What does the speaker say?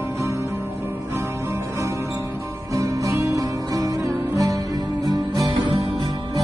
(no speech)